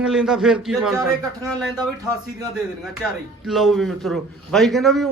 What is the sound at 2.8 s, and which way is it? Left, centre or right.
A man's voice, centre.